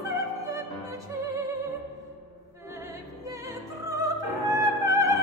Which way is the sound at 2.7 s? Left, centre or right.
Centre.